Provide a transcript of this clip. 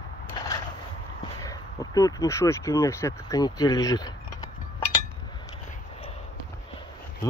Вот тут в мешочке у меня всякая канитель лежит.